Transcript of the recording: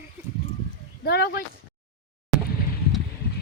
દડો કોઈ.